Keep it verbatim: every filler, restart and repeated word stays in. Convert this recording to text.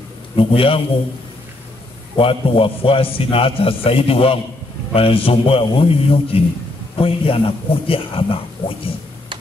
Ndugu yangu, watu wafuasi na hata zaidi wangu wananisumbua, huyu Eugene kweli anakuja ama hakuji?